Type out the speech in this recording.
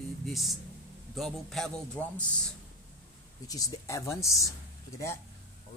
This double pedal drums, which is the Evans. Look at that.